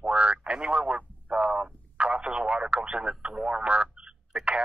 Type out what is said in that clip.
Anywhere where processed water comes in, it's warmer. The